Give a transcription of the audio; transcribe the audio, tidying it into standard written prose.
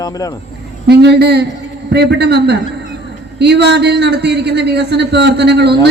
നിങ്ങളുടെ പ്രിയപ്പെട്ട മെമ്പർ ഈ വാർഡിൽ നടത്തിയിരിക്കുന്ന വികസന പ്രവർത്തനങ്ങൾ ഒന്ന്.